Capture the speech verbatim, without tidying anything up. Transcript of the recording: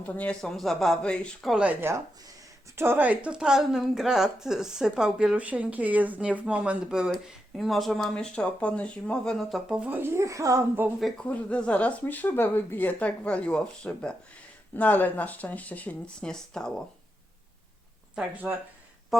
To nie są zabawy i szkolenia. Wczoraj totalnym grad sypał, bielusieńkie jezdnie w moment były. Mimo że mam jeszcze opony zimowe, no to powoli jechałam, bo mówię, kurde, zaraz mi szybę wybije, tak waliło w szybę. No ale na szczęście się nic nie stało. Także